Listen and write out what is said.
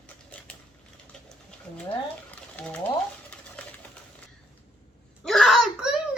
댓글 긋고. 아,